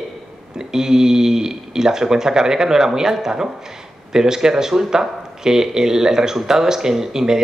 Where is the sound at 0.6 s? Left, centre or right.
Centre.